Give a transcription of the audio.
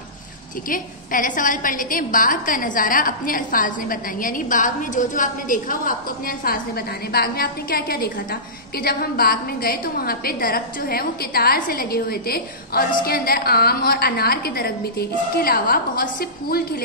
ठीक है, पहला सवाल पढ़ लेते हैं। बाग का नज़ारा अपने अल्फाज में बताएं, यानी बाग में जो जो आपने देखा वो आपको अपने अल्फाज में बताना है। बाग में आपने क्या क्या देखा था कि जब हम बाग में गए तो वहाँ पे दरख्त जो है वो कितार से लगे हुए थे और उसके अंदर आम और अनार के दरख्त भी थे। इसके अलावा बहुत से फूल खिले।